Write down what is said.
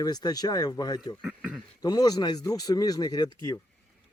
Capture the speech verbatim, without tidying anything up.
Вистачає в багатьох, то можна із двох суміжних рядків.